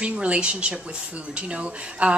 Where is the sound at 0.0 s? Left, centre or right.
Right.